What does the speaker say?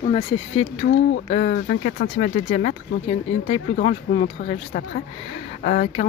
On a ces Faitout 24 cm de diamètre, donc une taille plus grande, je vous montrerai juste après.